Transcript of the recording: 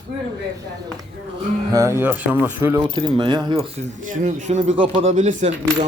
Buyurun beyefendi. Ha, iyi akşamlar. Şöyle oturayım ben ya. Yok siz şunu bir kapatabilirsen bir.